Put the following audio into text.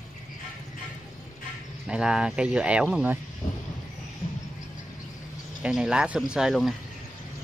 Này là cây dừa ẻo mọi người. Cây này lá sum xê luôn nè.